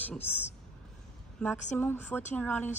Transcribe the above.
Maximum 14 rolling.